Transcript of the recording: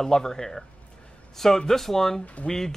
I love her hair. So this one we